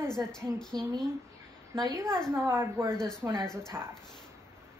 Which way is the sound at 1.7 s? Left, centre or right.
Centre.